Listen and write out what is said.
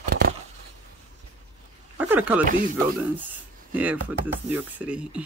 I could have colored these buildings here for this New York City.